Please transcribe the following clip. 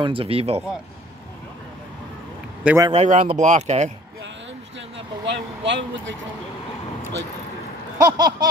Of evil. What? They went right round the block, eh? Yeah, I understand that, but why would they come? Like,